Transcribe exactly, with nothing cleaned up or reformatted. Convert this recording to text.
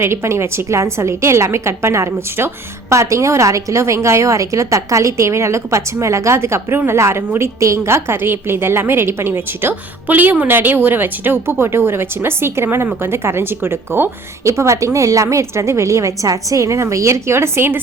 Ready பண்ணி வச்சுக்கலாம்னு சொல்லிட்டு எல்லாமே கட் பண்ண ஆரம்பிச்சிட்டோம். பார்த்தீங்கன்னா ஒரு அரை கிலோ வெங்காயம், அரை கிலோ தக்காளி, தேவையான அளவுக்கு பச்சை மிளகாய், அதுக்கப்புறம் நல்லா அரை மூடி தேங்காய், கறிவேப்பிலை இதெல்லாமே ரெடி பண்ணி வச்சுட்டோம். புளியும் முன்னாடியே ஊற வச்சுட்டு உப்பு போட்டு ஊற வச்சோம்னா சீக்கிரமாக நமக்கு வந்து கரைஞ்சி கொடுக்கும். இப்போ பார்த்தீங்கன்னா எல்லாமே எடுத்துகிட்டு வந்து வெளியே வச்சாச்சு. ஏன்னா நம்ம இயற்கையோடு சேர்ந்து.